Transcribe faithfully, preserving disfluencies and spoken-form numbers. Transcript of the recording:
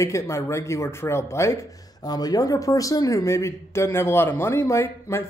It my regular trail bike. Um, a younger person who maybe doesn't have a lot of money might might.